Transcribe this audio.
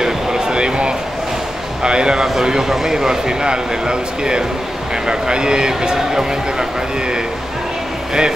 Procedimos a ir a la Toribio Camilo al final del lado izquierdo, en la calle, específicamente en la calle F.